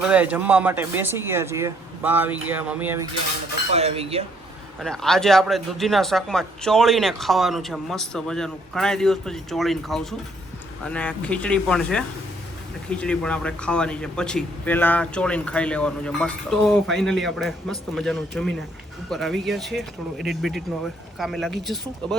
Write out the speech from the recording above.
બધા જમવા માટે બેસી ગયા છીએ. બા આવી ગયા, મમ્મી આવી ગયા અને પપ્પા આવી ગયા. અને આજે આપણે દૂધીના શાકમાં ચોળીને ખાવાનું છે, મસ્ત મજાનું. ઘણા દિવસ પછી ચોળીને ખાઉં છું. અને ખીચડી પણ છે, અને ખીચડી પણ આપણે ખાવાની છે પછી. પહેલાં ચોળીને ખાઈ લેવાનું છે મસ્ત. તો ફાઇનલી આપણે મસ્ત મજાનું જમીને ઉપર આવી ગયા છીએ. થોડું એડિટ બેડિટનું હવે કામે લાગી જશું. તો.